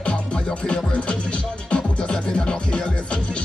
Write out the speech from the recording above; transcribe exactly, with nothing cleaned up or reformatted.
Pamper your favorite. Position. Put yourself in a no careless.